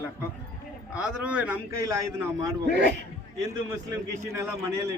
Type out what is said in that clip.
ಆದರೂ ನಮ್ಮ ಕೈಲಿ ಆಯ್ತು, ನಾವು ಮಾಡ್ಬೇಕು. ಹಿಂದೂ ಮುಸ್ಲಿಂ ಕ್ರಿಶ್ಚಿಯನ್ ಎಲ್ಲ ಮನೆಯಲ್ಲಿ.